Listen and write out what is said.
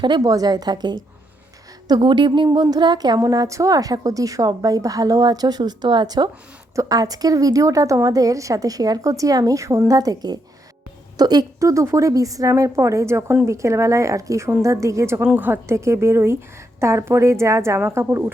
বজায় থাকে। তো গুড ইভিনিং বন্ধুরা, কেমন আছো? আশা করছি সবাই ভালো আছো, সুস্থ আছো। তো আজকের ভিডিওটা তোমাদের সাথে শেয়ার করছি আমি সন্ধ্যা থেকে। তো একটু দুপুরে বিশ্রামের পরে যখন বিকেলবেলায় আর কি সন্ধ্যার দিকে যখন ঘর থেকে বেরোই, তারপরে যা জামা কাপড়।